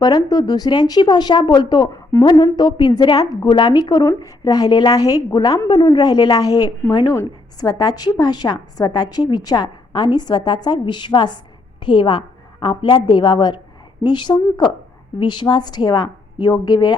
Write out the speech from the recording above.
परंतु दुसऱ्यांची भाषा बोलतो म्हणून तो पिंजऱ्यात गुलामी करून राहिलेला आहे, गुलाम बनून राहिलेला आहे. म्हणून स्वतःची भाषा, स्वतःचे विचार आणि स्वतःचा विश्वास ठेवा आपल्या देवावर. निशंक विश्वास ठेवा. योग्य वेळ.